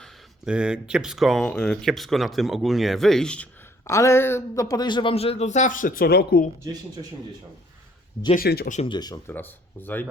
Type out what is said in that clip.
Kiepsko na tym ogólnie wyjść, ale no podejrzewam, że no zawsze co roku 10,80. 10,80 teraz.